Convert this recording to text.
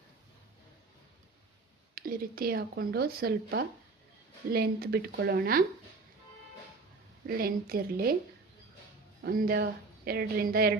ಈ ರೀತಿ ಹಾಕ್ಕೊಂಡು ಸ್ವಲ್ಪ ಲೆಂತ್ ಬಿಟ್ಕೊಳ್ಳೋಣ. ಲೆಂತ್ ಇರಲಿ, ಒಂದು 2ರಿಂದ 2.